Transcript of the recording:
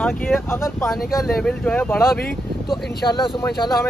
की है। अगर पानी का लेवल जो है बढ़ा भी तो इंशाल्लाह सुम्मा इंशाल्लाह हमें।